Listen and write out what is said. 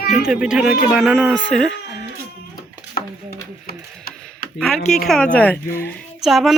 চিতই পিঠা নাকি বানানো আছে। আর কি খাওয়া যায়? চা বানা।